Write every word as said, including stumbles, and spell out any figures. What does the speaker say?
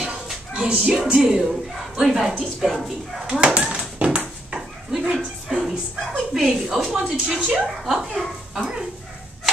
Yes, you do. What about this baby? Huh? What about this baby? Squeak baby. Oh, you want to choo-choo? Okay. All right.